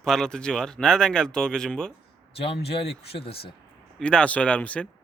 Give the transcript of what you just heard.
Parlatıcı var. Nereden geldi Tolgacığım bu? Camcı Ali Kuşadası. Bir daha söyler misin?